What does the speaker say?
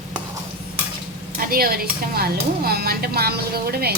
అది ఎవరి ఇష్టం వాళ్ళు, అంటే మామూలుగా కూడా.